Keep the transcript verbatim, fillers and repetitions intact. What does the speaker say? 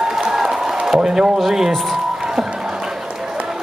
У него уже есть.